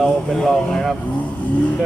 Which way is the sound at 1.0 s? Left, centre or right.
Left.